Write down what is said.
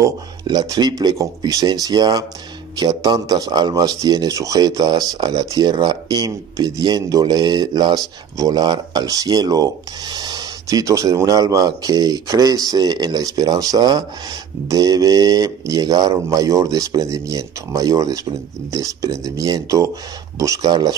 La triple concupiscencia que a tantas almas tiene sujetas a la tierra, impidiéndolas volar al cielo. Titos, un alma que crece en la esperanza debe llegar a un mayor desprendimiento, buscar las